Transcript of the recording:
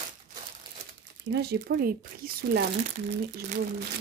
Puis là, j'ai pas les prix sous la main, mais je vais vous